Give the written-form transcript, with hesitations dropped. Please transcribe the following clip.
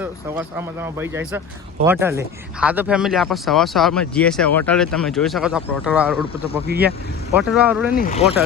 સવાર સવારમાં તમે ભાઈ જાય છે હોટલે. હા, તો ફેમિલી, આપણે સવાર સવારમાં જઈએ છે હોટલે. તમે જોઈ શકો છો, આપણે હોટલવાળા રોડ પર તો પકી ગયા. હોટલવાળા રોડે નહીં, હોટલ.